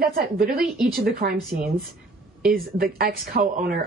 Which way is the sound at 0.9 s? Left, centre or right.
Right.